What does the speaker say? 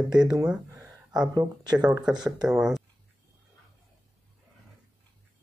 दे दूँगा, आप लोग चेकआउट कर सकते हैं वहाँ।